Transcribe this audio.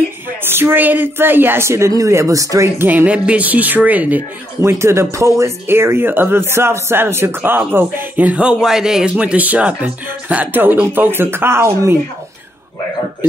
Shredded for you. I should have knew that was straight game. That bitch, she shredded it. Went to the poorest area of the south side of Chicago, and her white ass went to shopping. I told them folks to call me.